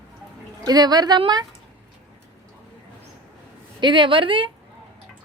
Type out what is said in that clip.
ఇది ఎవరిదమ్మా? ఇది ఎవరిది?